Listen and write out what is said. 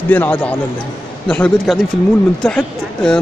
بينعاد على الليل. نحن قلت قاعدين في المول من تحت.